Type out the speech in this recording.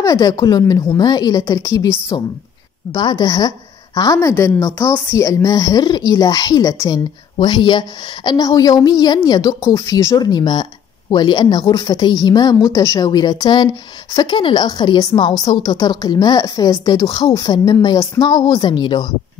عمد كل منهما إلى تركيب السم. بعدها عمد النطاسي الماهر إلى حيلة، وهي أنه يوميا يدق في جرن ماء، ولأن غرفتيهما متجاورتان فكان الآخر يسمع صوت طرق الماء فيزداد خوفا مما يصنعه زميله.